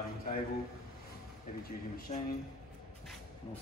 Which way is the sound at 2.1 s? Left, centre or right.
Left.